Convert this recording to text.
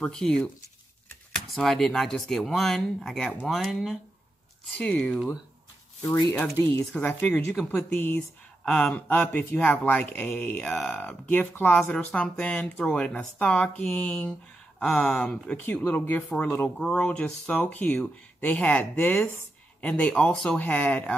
Cute. So I did not just get one. I got 1, 2, 3 of these because I figured you can put these up if you have like a gift closet or something. Throw it in a stocking. A cute little gift for a little girl. Just so cute. They had this, and they also had